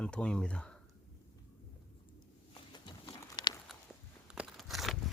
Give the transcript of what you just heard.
통입니다.